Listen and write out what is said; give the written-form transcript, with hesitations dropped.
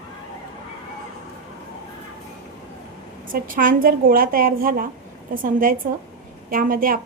असं छान जर गोळा तयार झाला तर समजायचं यामध्ये.